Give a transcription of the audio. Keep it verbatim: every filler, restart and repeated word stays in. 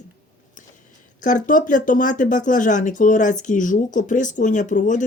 Картопля, томати, баклажани, колорадський жук, оприскування проводити.